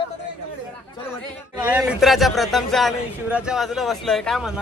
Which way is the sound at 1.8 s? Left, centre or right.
Centre.